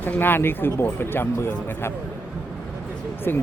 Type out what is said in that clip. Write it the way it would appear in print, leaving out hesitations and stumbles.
ข้างหน้านี้คือโบสถ์ประจำเมืองนะครับ ซึ่ง